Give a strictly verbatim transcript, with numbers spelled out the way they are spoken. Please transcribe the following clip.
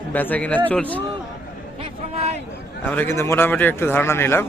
বেচা কিনা চলছে। আমরা কিন্তু মোটামুটি একটু ধারণা নিলাম।